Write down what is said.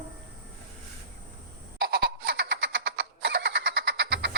(no speech)